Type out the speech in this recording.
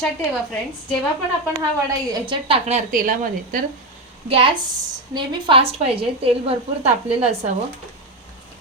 लक्षात ठेवा फ्रेंड्स, जेव्हा पण आपण हा वडा ह्याच्यात टाकणार तेलामध्ये, तर गॅस नेहमी फास्ट पाहिजे, तेल भरपूर तापलेलं असावं.